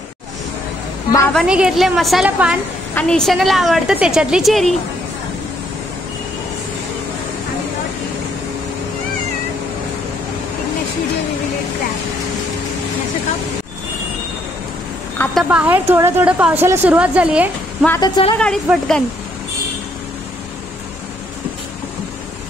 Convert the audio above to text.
बाबाने घेतले मसाला पान आणि ईशानाला आवडतं त्याच्यातली cherry. In next video we will eat crab. असं का? आता बाहेर थोडं थोडं पावसाला सुरुवात झाली आहे, मग आता चला गाडीत पटकन.